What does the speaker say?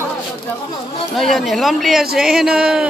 Nó giờ niam hlob Npliaj Zeb na.